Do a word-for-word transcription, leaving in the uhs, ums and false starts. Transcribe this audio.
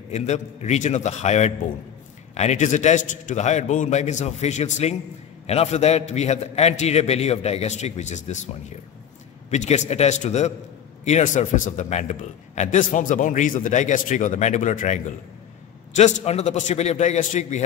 In the region of the hyoid bone. And it is attached to the hyoid bone by means of a facial sling. And after that, we have the anterior belly of digastric, which is this one here, which gets attached to the inner surface of the mandible. And this forms the boundaries of the digastric or the mandibular triangle. Just under the posterior belly of digastric, we have